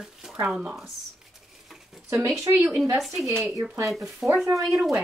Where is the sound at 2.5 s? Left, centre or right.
Right.